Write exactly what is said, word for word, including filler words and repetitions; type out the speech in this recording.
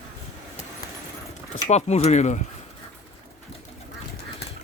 Spadł murzyn jeden.